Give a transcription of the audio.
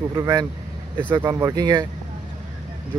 Cooper van इस वक्त on working है। जो।